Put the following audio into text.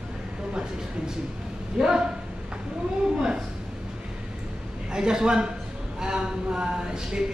Too much expensive. Yeah, too much. I just want sleep.